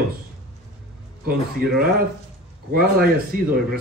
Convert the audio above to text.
Considerad cuál haya sido el